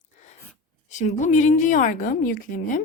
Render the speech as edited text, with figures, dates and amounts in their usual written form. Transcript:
Şimdi bu birinci yargım, yüklemim.